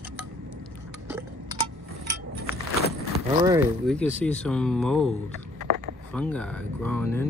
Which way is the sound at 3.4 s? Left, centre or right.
Centre.